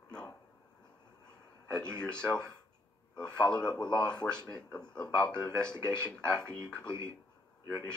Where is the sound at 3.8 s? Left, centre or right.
Left.